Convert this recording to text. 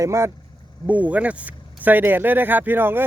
มาบู๊กันใส่แดดเลยนะครับ พี่น้องเอ้ย